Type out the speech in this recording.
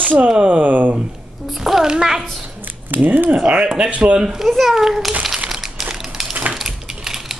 Awesome. It's called match. Yeah. All right, next one.